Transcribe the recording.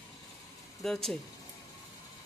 వచ్చేయి.